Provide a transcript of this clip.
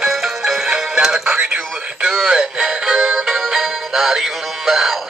Not a creature was stirring, not even a mouse.